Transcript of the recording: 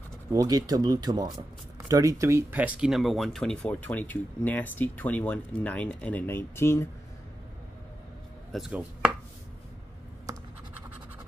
We'll get to blue tomorrow. 33, pesky number 1, 24, 22, nasty, 21, 9, and a 19. Let's go.